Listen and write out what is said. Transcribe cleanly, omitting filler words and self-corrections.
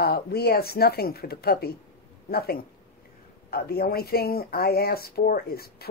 We asked nothing for the puppy. Nothing. The only thing I asked for is